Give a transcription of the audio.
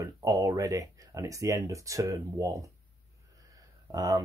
Already, and it's the end of turn 1. And